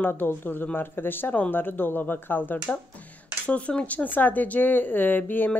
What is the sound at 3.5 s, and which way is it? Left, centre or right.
Speech, left.